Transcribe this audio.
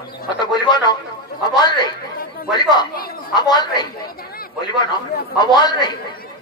তো বলবো না, বল রে, বলবো, বল রে, বলবো না, বল রে।